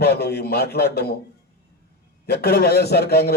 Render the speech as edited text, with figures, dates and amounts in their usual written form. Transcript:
ఈ మాట్లాడడము ఎక్కడ వైఎస్ఆర్ కాంగ్రెస్.